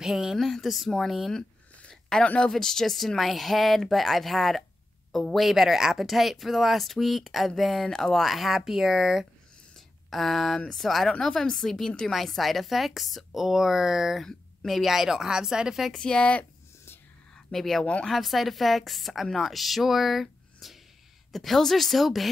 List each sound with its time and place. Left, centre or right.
0.0 s speech: centre
0.4 s speech: centre
2.1 s a woman's voice: centre
10.0 s speech: centre
11.1 s a woman's voice: centre
12.1 s speech: centre
15.9 s speech: centre
17.5 s a woman's voice: centre